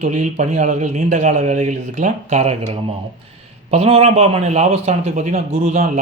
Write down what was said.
தொழில், பணியாளர்கள், நீண்டகால வேலைகள் இதுக்கெல்லாம் காரக கிரகமாகும். 11ஆம் பாவமான லாபஸ்தானத்துக்கு பார்த்திங்கன்னா குரு தான்.